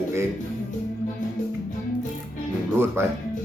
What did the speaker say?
กเอง รูดไป